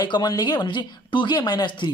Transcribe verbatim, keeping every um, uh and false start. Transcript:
कमन लेखेँ भनेपछि टु के minus three.